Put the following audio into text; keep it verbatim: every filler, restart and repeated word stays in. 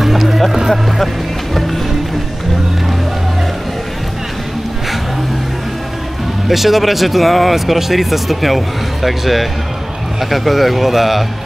Ešte dobre, že tu máme skoro štyridsať stupňov, takže akákoľvek voda.